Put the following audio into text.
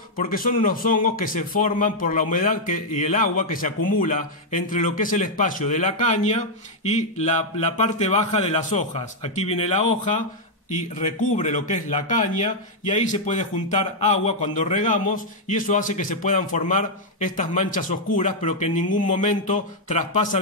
Porque son unos hongos que se forman por la humedad y el agua que se acumula entre lo que es el espacio de la caña y la parte baja de las hojas. Aquí viene la hoja y recubre lo que es la caña y ahí se puede juntar agua cuando regamos y eso hace que se puedan formar estas manchas oscuras, pero que en ningún momento traspasan.